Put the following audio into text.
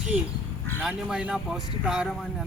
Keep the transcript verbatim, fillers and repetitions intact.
నాణ్యమైన పౌష్టికాహారాన్ని.